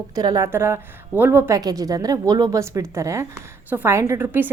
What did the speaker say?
ಹೋಗ್ತಿರಲ್ಲ, ಆ ಥರ Volvo package ಇದೆ. ಅಂದರೆ ವೋಲ್ವೋ ಬಸ್ ಬಿಡ್ತಾರೆ. So 500 rupees.